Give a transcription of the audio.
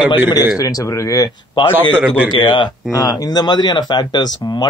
Experience எப்படி இருக்கு, பாட்டு கேட்கறதுக்கு ஓகேயா, இந்த மாதிரியான ஃபேக்டர்ஸ்.